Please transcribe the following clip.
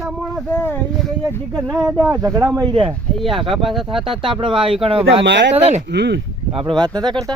માણસ છે એ જીગર ના હેડે આ ઝઘડામાં ઈ રહ્યા. એ આગા પાછા થતા જ આપણે વાત એટલે મારે કરતા હતા ને. આપણે વાત નતા કરતા.